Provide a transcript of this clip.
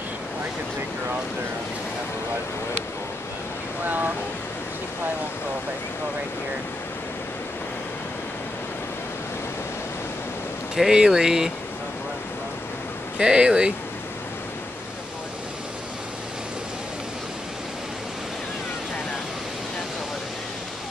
I could take her out there and have her ride the waves a little bit. Well, she probably won't go, but if you go right here. Kaylee. Kaylee. Kind of gentle with it.